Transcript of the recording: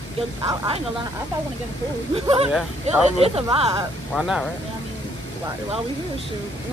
I ain't gonna lie, I probably want to get in the pool. Yeah, it's a vibe. Why not, right? Yeah, I mean, while we here, shoot.